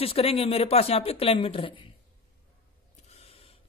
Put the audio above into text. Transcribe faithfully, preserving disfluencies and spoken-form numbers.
करेंगे। मेरे पास यहाँ पे क्लैम्प मीटर है।